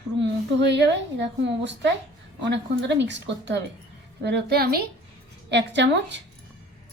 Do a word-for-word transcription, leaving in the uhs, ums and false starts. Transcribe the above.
পুরো মুঠো হয়ে যাবে, এরকম অবস্থায় অনেকক্ষণ ধরে মিক্সড করতে হবে। এবার ওতে আমি এক চামচ।